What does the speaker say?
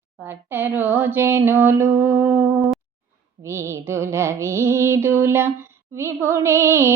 పట్టరోజనులు. వీధుల వీధుల విభుడే.